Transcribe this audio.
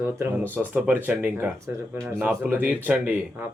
నన్ను స్వస్థపరచండి, ఇంకా నా అప్పులు తీర్చండి.